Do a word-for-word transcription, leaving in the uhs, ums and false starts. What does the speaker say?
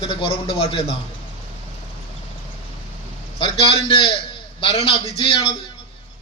കുറവുണ്ട് മാഷേ എന്നാ. സർക്കാരിന്റെ ഭരണ വിജയമാണത്.